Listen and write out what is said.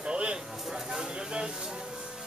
¿Todo bien?